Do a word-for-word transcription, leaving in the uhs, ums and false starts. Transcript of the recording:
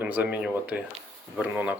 Замінювати дверну.